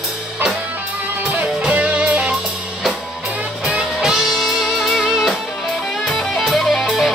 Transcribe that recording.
(no speech)